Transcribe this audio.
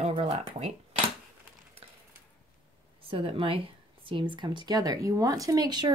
Overlap point so that my seams come together. You want to make sure